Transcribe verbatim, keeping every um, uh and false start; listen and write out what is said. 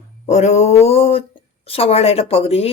ഓരോ സവാളയുടെ പകുതി.